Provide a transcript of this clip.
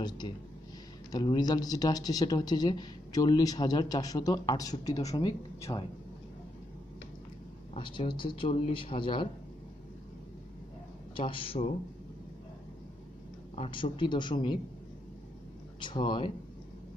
দিয়ে। তাহলে রেজাল্ট যেটা আসছে সেটা হচ্ছে যে 40,468.6 আসছে, হচ্ছে 40,468.6।